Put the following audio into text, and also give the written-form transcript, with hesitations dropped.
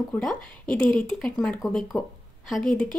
ಕೂಡ ಇದೇ ರೀತಿ ಕಟ್ ಮಾಡ್ಕೋಬೇಕು. ಹಾಗೆ ಇದಕ್ಕೆ.